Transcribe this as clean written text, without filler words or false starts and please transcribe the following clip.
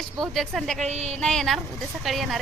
बहुतेक संध्याकाळी नाही येणार, उद्या सकाळी येणार.